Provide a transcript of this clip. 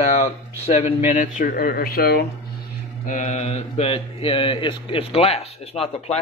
About 7 minutes or so. But it's glass. It's not the plastic.